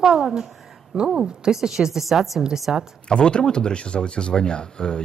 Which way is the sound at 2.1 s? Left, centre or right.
Right.